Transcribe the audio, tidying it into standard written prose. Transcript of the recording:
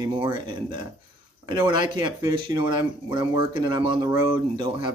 Anymore. And I know when I can't fish, you know, when I'm working and I'm on the road and don't have